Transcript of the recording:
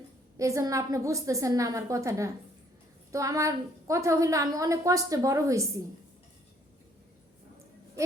এই জন্য আপনি বুঝতেছেন না আমার কথাটা। তো আমার কথা হইলো, আমি অনেক কষ্টে বড় হয়েছি।